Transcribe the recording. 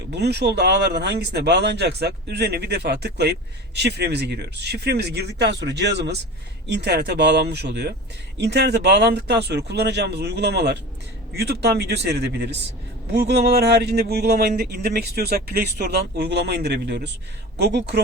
Bulmuş olduğu ağlardan hangisine bağlanacaksak üzerine bir defa tıklayıp şifremizi giriyoruz. Şifremizi girdikten sonra cihazımız internete bağlanmış oluyor. İnternete bağlandıktan sonra kullanacağımız uygulamalar: YouTube'dan video seyredebiliriz. Bu uygulamalar haricinde bu uygulama indirmek istiyorsak Play Store'dan uygulama indirebiliyoruz. Google Chrome.